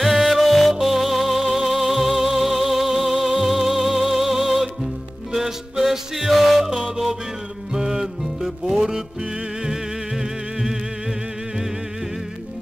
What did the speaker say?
Voy despreciado vilmente por ti.